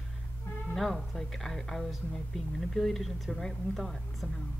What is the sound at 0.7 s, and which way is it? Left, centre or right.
Speech, centre.